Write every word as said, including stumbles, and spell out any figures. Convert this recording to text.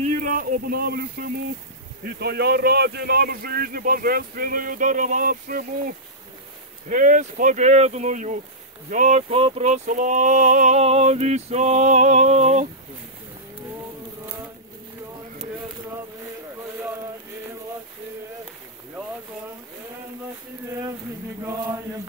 Мира обновльшему и Тоя ради нам жизнь божественную даровавшему, песнь победную, яко прославися. Яко все на Тебе прибегаем.